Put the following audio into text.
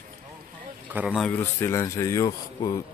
Koronavirus deyilən şey yox. Bu.